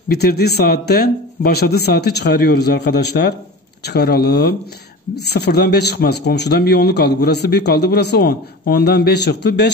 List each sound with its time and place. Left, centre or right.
0.1 s a man's voice: left